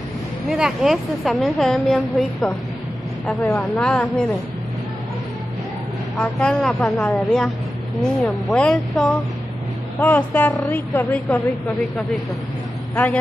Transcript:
Mira, estos también se ven bien ricos. Las rebanadas, miren. Acá en la panadería, niño envuelto. Todo está rico, rico, rico, rico, rico. Para que